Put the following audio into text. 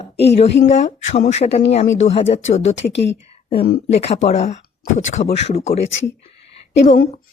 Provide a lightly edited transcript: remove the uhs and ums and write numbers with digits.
এই রোহিঙ্গা সমস্যাটা নিয়ে আমি 2014 থেকেই লেখাপড়া, খোঁজখবর শুরু করেছি এবং